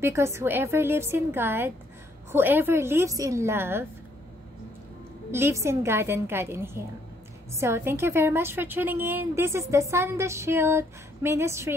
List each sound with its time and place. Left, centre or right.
0.0 s a woman's voice: centre
5.3 s a woman's voice: centre